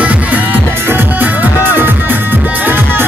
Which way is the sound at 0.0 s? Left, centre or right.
Right.